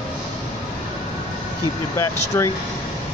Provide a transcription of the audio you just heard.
Keep your back straight.